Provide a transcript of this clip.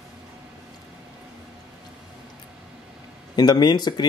In the main screen,